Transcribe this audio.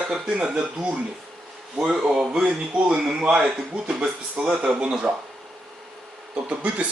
Картина для дурнів, бо ви ніколи не маєте бути без пістолета або ножа. Тобто битися.